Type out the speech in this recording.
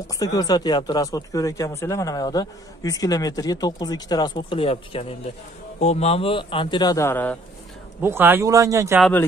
Ta ko'rsatyapti. Расход ni ko'rayotgan bo'lsanglar, mana bu yoqda 100 kilometrga 902 ta расход qilyapti ekan endi. Xo'p, mana bu antiradari. Bu qayerga ulangan kabel?